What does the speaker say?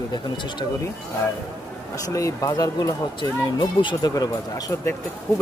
দেখানোর চেষ্টা করি। আর আসলে এই বাজারগুলো হচ্ছে মানে 90 শতকের বাজার, আসলে দেখতে খুব।